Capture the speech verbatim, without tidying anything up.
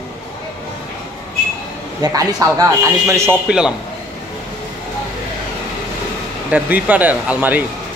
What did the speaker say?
কানিস হালকা, কানিস মানে সব খুললাম। এটা দুই পাটের আলমারি।